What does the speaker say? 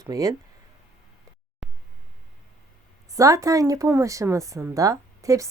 Unutmayın. Zaten yapım aşamasında tepsi.